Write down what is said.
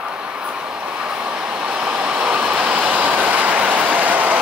(no speech)